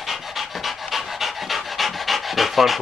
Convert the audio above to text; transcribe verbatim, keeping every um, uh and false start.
Have fun.